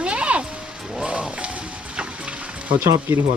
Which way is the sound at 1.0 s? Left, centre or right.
Right.